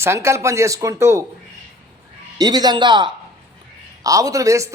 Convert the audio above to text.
సంకల్పం చేసుకుంటూ ఈ విధంగా ఆవుతులు వేస్తూ.